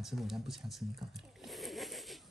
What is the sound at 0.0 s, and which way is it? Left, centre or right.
A child's voice, centre.